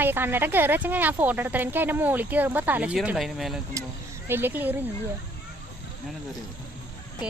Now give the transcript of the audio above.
കണ്ണേട്ടൻ കയറി വെച്ചാൽ ഞാൻ ഫോട്ടോ എടുത്തത്. എനിക്ക് അതിന്റെ മുകളിൽ കയറുമ്പോ തല ചുറ്റും. അതിന് മേലെ നിൽക്കുമ്പോ വലിയ ക്ലിയർ ഇല്ല. ഞാൻ കയറിയത്.